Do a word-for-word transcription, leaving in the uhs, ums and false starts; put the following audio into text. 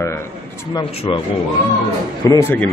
침낭추하고 분홍색 있는.